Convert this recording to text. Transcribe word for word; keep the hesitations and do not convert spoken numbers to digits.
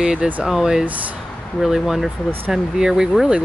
Is always really wonderful this time of year. We really